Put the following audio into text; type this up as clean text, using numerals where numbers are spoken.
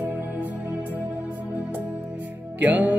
क्या।